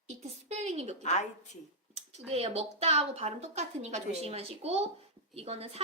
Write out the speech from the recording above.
Eat 스펠링이 몇 개죠? IT. 두 개예요. 먹다하고 발음 똑같으니까 조심하시고 이거는.